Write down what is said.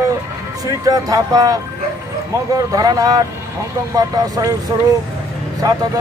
स्विटा थापा मगर धरान 8 हङकङबाट सहयोग स्वरूप 7,000।